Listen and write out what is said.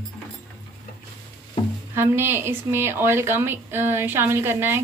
हमने इसमें ऑयल कम शामिल करना है।